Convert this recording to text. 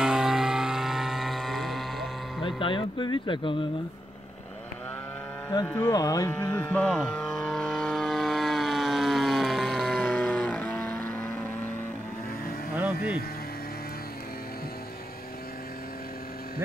Ouais, t'arrives un peu vite là quand même. Hein. Un tour, arrive plus doucement. Ralentis.